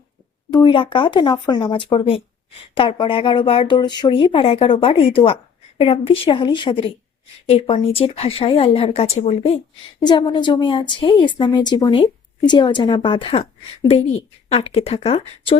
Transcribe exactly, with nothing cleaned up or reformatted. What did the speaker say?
দুই রাকাত নফল নামাজ পড়বে। তারপর এগারো বার দরুদ শরীফ আর এগারো বার এই দোয়া, রাব্বিশ রাহলি সাদরি। এরপর নিজের ভাষায় আল্লাহর কাছে বলবে, যেমন জমে আছে ইসলামের জীবনে যে অজানা বাধা, দেরি, আটকে থাকা।